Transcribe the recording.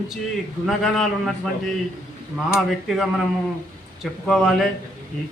మంచి గుణగణాలు ఉన్నటువంటి మహా వ్యక్తిగా మనము చెప్పుకోవాలి. ఈ.